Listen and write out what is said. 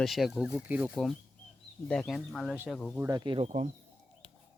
Malaysia ঘুঘু কীরকম দেখেন, মালয়েশিয়া ঘুঘুটা কীরকম।